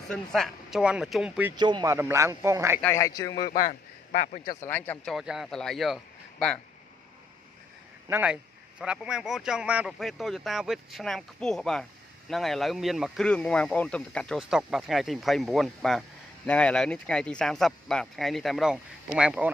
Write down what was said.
សិនសាក់ជន់មួយជុំពីរជុំបាទដំឡើងពងហែកដៃហែកជើងមើលបានបាទពេញចិត្តស្រឡាញ់ចាំចរចាតម្លៃយកបាទហ្នឹងហើយសម្រាប់ពុកម៉ែបងប្អូនចង់បានប្រភេទ Toyota Vitz ឆ្នាំខ្ពស់បាទហ្នឹងហើយឥឡូវមានមួយគ្រឿងពុកម៉ែបងប្អូនទើបតែកាត់ចូលស្តុកបាទថ្ងៃទី29បាទហ្នឹងហើយឥឡូវនេះថ្ងៃទី30បាទថ្ងៃនេះតែម្ដងពុកម៉ែបងប្អូន។